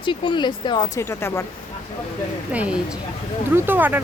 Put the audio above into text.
চিকন লেস দেওয়া আছে এটাতে আবার। এই যে দ্রুত অর্ডার।